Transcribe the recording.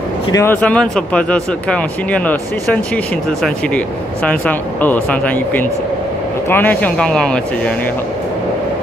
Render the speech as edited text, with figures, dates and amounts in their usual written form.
7点23分，出发的是开往新店的 C37新至3系列332331编组。光电线刚刚的时间联合。